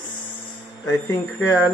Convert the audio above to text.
I think real.